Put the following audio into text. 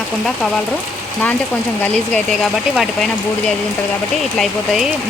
కాకుండా కవర్లు నానితే కొంచెం గలీజ్గా అవుతాయి కాబట్టి వాటిపైన బూడిద అది ఉంటుంది కాబట్టి ఇట్లా అయిపోతాయి.